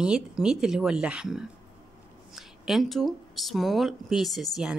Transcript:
Meat، meat اللي هو اللحم، into small pieces يعني.